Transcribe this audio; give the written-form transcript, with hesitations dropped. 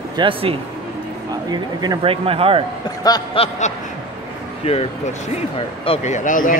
Jesse, you're gonna break my heart. Your plushie heart. Okay, yeah, that was.